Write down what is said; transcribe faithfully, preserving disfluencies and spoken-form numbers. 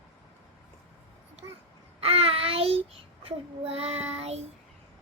I cry.